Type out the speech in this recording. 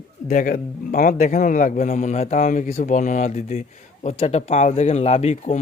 দেখা আমার দেখানো লাগবে না মনে হয়, তাও আমি কিছু বর্ণনা দিতে। ওর চারটা পাও দেখেন, লাভি কম।